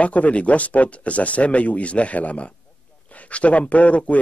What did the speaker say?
Ovako veli Gospod za Semeju iz Nehelama. Što vam prorokuje